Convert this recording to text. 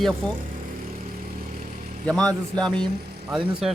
ജമാഅത്ത് ഇസ്ലാമിയും അതിനുശേഷം.